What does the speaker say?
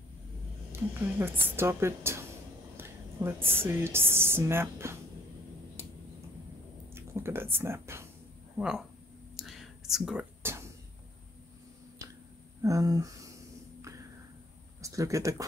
Okay, let's stop it. Let's see it snap. Look at that snap. Wow, it's great. And let's look at the